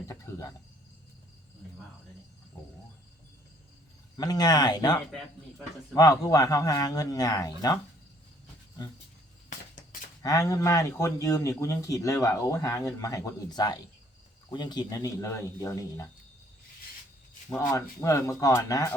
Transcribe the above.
จักเทื่อน่ะ ไม่ว่าเอาเลยเนี่ย โอ้ มันง่ายเนาะ แป๊บนี้ก็จะ เว้าคือว่าเฮาหาเงินง่ายเนาะ หาเงินมานี่คนยืมนี่กูยังคิดเลยว่า โอ้ หาเงินมาให้คนอื่นใช้ กูยังคิดแนวนี้เลย เดี๋ยวนี้นะ เมื่อก่อนนะ